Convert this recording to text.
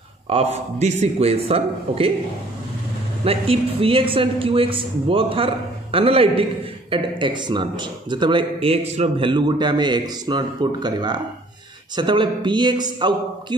Of this equation, okay? Now if px and qx both are analytic at x naught, ଯେତେବେଳେ x ର value ଗୋଟେ ଆମେ x naught put କରିବା, ସେତେବେଳେ px ଆଉ q।